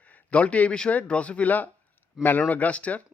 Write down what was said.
দলটি এই বিষয়ে ড্রসোফিলা মেলানোগাস্টার।